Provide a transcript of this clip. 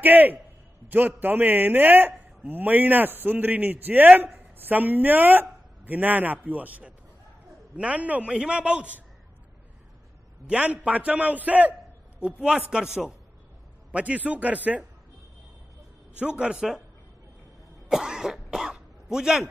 કે જો તમે એને મૈણા સુંદરીની જેમ સમ્યક જ્ઞાન આપ્યું હશે. જ્ઞાનનો મહિમા બહુ છે. જ્ઞાન પાંચમ આવશે, ઉપવાસ કરશો, પછી શું કરશે? શું કરશે? પૂજન.